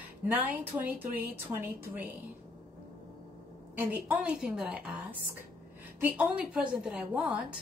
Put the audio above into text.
9/23/23. And the only thing that I ask, the only present that I want,